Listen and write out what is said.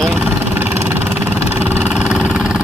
ง